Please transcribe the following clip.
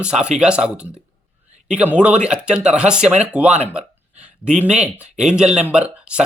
సాఫీగా సాగుతుంది. ఇక మూడవది అత్యంత రహస్యమైన కువా నెంబర్. దీన్నే ఏంజల్ నెంబర్,